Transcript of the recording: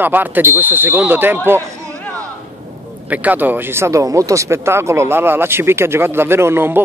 Parte di questo secondo tempo. Peccato, c'è stato molto spettacolo, la CP che ha giocato davvero un buon